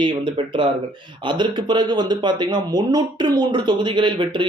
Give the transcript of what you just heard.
வந்து பெற்றார்கள். அதற்கு பிறகு வந்து பார்த்தீங்கன்னா 303 தொகுதிகளில் வெற்றி.